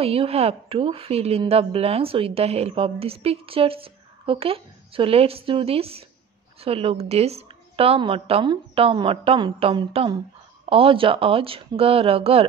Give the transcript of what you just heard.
You have to fill in the blanks with the help of these pictures. Okay, so let's do this. So look this. Tom tom tom tom tom tom. Oj oj gar gar.